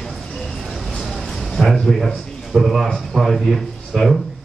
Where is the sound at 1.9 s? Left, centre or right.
Centre.